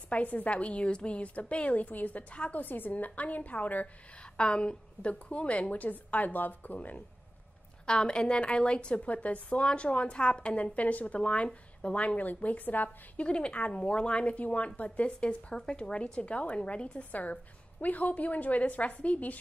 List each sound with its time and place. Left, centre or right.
0.1 s speech: left
2.6 s a woman's voice: left
4.4 s speech: centre
7.8 s speech: centre; by 13.3 s left
13.3 s speech: left